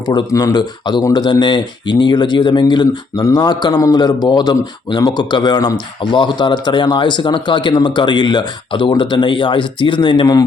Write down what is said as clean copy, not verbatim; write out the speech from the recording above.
ഓർമ്മപ്പെടുത്തുന്നുണ്ട്. അതുകൊണ്ട് തന്നെ ഇനിയുള്ള ജീവിതമെങ്കിലും നന്നാക്കണമെന്നുള്ളൊരു ബോധം നമുക്കൊക്കെ വേണം. അള്ളാഹു താല എത്രയാണ് ആയുസ് കണക്കാക്കിയത് നമുക്കറിയില്ല. അതുകൊണ്ട് തന്നെ ഈ ആയുസ് തീരുന്നതിന് മുമ്പ്.